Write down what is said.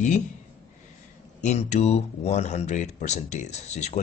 into 100 percentage. So equal.